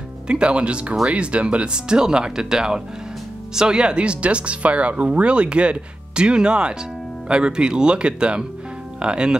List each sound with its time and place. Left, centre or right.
0.3 s speech: right